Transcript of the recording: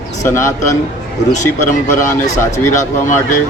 સનાતન ઋષિ પરંપરાને સાચવી રાખવા માટે.